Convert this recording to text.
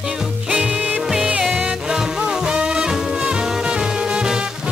You keep me in the mood.